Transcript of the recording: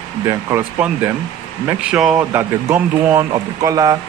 Then correspond them. Make sure that the gummed one of the collar